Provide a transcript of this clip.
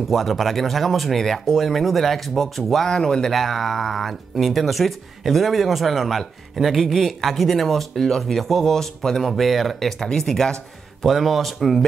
4, para que nos hagamos una idea, o el menú de la Xbox One o el de la Nintendo Switch, el de una videoconsola normal. En aquí tenemos los videojuegos, podemos ver estadísticas, podemos